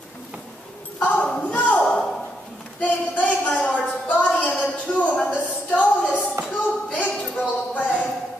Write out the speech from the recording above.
Oh no! They've laid my Lord's body in the tomb, and the stone is too big to roll away.